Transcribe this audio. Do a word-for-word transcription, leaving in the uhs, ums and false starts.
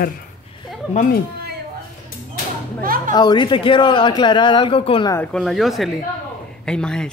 Mami, ahorita quiero aclarar algo con la, con la Jocelyn. Ey, maje.